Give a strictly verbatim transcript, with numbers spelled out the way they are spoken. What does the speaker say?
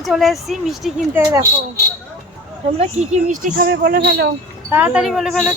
চলে এসেছি মিষ্টি কিনতে। দেখো তোমরা কি কি মিষ্টি খাবে বলে ফেলো, তাড়াতাড়ি বলে ফেলো।